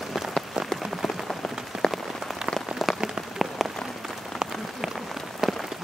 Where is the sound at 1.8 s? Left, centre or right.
Left.